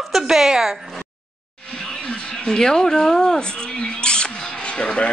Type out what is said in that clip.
The bear. Yodels. Got her back.